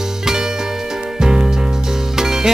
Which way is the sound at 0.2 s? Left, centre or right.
Centre.